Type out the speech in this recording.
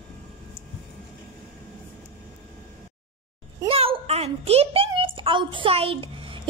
Now I am keeping it outside.